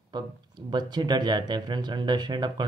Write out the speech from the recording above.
बच्चे डर जाते हैं फ्रेंड्स, अंडरस्टैंड आप।